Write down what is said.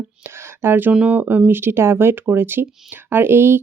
তার জন্য মিষ্টিটা অ্যাভয়েড করেছি। আর এই।